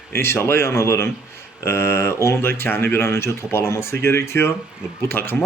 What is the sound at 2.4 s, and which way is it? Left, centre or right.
A man's voice, left.